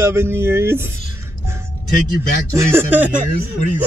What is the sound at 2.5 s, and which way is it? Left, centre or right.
Speech, centre.